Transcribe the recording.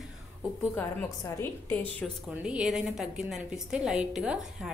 ఉప్పు కారం ఒకసారి టేస్ట్ చూసుకోండి. ఏదైనా తగ్గిందనిపిస్తే లైట్గా యాడ్.